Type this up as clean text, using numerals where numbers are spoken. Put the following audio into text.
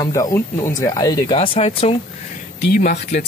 Haben da unten unsere alte Gasheizung. Die macht